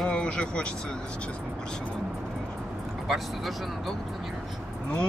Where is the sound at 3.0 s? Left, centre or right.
Centre.